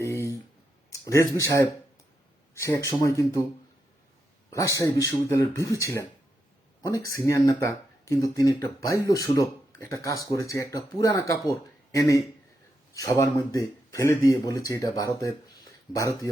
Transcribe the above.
এই রেজভী সাহেব, সে এক সময় কিন্তু রাজশাহী বিশ্ববিদ্যালয়ের ভিপি ছিলেন, অনেক সিনিয়র নেতা, কিন্তু তিনি একটা বাল্য সুলভ একটা কাজ করেছে, একটা পুরানা কাপড় এনে সবার মধ্যে ফেলে দিয়ে বলেছে এটা ভারতীয়।